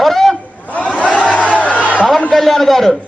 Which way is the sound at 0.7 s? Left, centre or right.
Left.